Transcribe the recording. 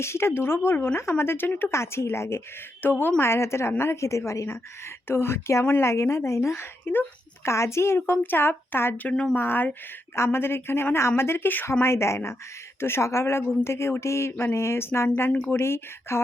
বেশিটা দূরও বলবো না, আমাদের জন্য একটু কাছেই লাগে। তবুও মায়ের হাতে রান্না আর খেতে পারি না। তো কেমন লাগে না, তাই না? কিন্তু কাজই এরকম চাপ, তার জন্য মা আর আমাদের এখানে মানে আমাদেরকে সময় দেয় না। তো সকালবেলা ঘুম থেকে উঠেই মানে স্নান টান করেই খাওয়া।